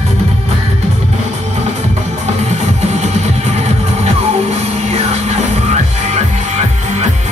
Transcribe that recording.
(no speech)